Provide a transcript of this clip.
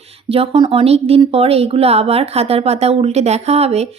যখন অনেক দিন পর এইগুলো আবার খাতার পাতা উল্টে দেখা হবে।